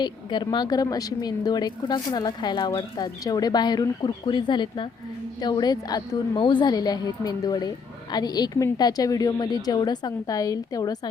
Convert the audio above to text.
गरमागरम असे मेंदूवडे कुणाकुणाला खायला आवडतात? जेवढे बाहेरून कुरकुरीत झालेत ना, तेवढेच आतून मऊ झालेले आहेत मेंदूवडे. आणि 1 मिनिटाच्या व्हिडिओमध्ये जेवढं सांगता येईल तेवढं.